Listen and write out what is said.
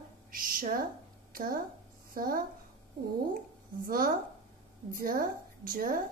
Sh, T, Th, U, V, Z, Gj.